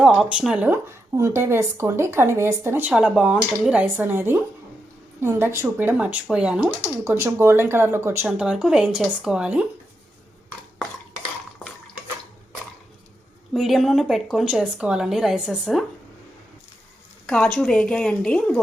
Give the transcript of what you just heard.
Optional, ఉంటే వేసుకోండి, కానీ వేస్తేనే చాలా బాగుంటుంది రైస్ అనేది. నేను ఇందాక చూపించడం మర్చిపోయాను. కొంచెం గోల్డెన్ కలర్లోకి వచ్చేంత వరకు వేయించేసుకోవాలి. మీడియంలోనే పెట్టుకొని చేసుకోవాలండి రైసెస్. కాజు వేగాయండి.